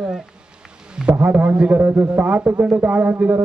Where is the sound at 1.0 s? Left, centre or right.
Right.